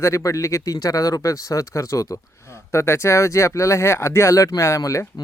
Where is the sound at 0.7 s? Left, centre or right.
Left.